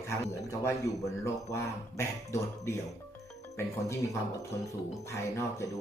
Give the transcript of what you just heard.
ครั้งเหมือนกับว่าอยู่บนโลกว่างแบบโดดเดี่ยว เป็นคนที่มีความอดทนสูงภายนอกจะดู